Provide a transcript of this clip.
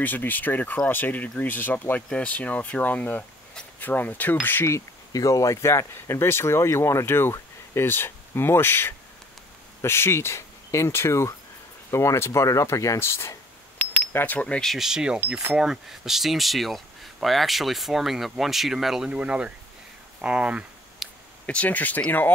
Would be straight across, 80 degrees is up like this. You know, if you're on the tube sheet, you go like that. And basically all you want to do is mush the sheet into the one it's butted up against. That's what makes your seal. You form the steam seal by actually forming the one sheet of metal into another. It's interesting, you know,